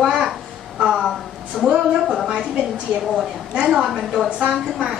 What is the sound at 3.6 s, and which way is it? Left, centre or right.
Speech, centre.